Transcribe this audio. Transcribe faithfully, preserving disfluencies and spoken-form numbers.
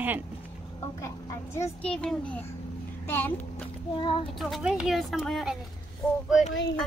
Hint. Okay, I just gave him a hint. Then yeah. It's over here somewhere and it's over.